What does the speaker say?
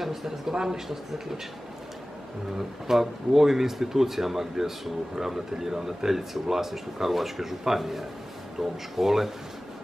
Čemu ste razgovarali, što ste zaključili? Pa u ovim institucijama gdje su ravnatelji i ravnateljice u vlasništvu Karlovačke županije, dom, škole,